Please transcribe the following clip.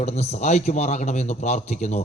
അവിടുന്ന് സഹായിക്കുമാറാകണമെന്ന് പ്രാർത്ഥിക്കുന്നു.